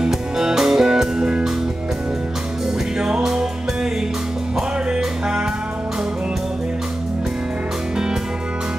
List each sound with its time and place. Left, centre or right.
0.4 s music: centre
3.0 s music: centre